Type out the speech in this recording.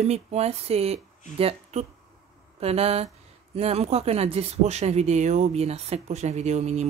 Demi pwen se tout pandan, m kwè ke nan 10 pwochen videyo oubyen nan 5 pwochen videyo minimòm.